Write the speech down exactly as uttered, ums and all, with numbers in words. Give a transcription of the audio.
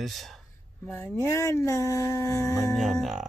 Mañana. Mañana.